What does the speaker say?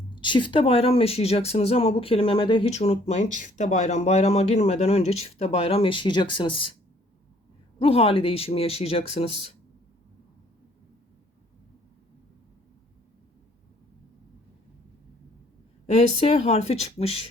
Çifte bayram yaşayacaksınız ama bu kelimeme de hiç unutmayın. Çifte bayram. Bayrama girmeden önce çifte bayram yaşayacaksınız. Ruh hali değişimi yaşayacaksınız. S harfi çıkmış.